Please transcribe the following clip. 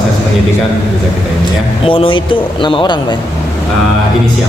Proses penyidikan bisa kita ini ya. Mono itu nama orang, Pak? Inisial.